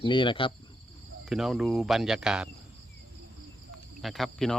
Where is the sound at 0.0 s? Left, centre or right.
Centre.